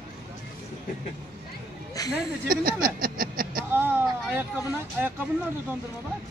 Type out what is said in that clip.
Nerede, cebinde mi? Aa, ayakkabının orada dondurma bak.